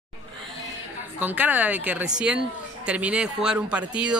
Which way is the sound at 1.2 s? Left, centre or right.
Centre.